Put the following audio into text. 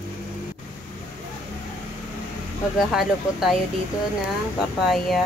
Maghahalo po tayo dito ng papaya.